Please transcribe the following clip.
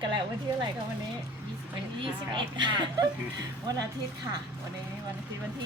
กันแล้ววันที่อะไรคะวันนี้ วันที่21ค่ะ วันอาทิตย์ค่ะ วันนี้วันอาทิตย์วันที่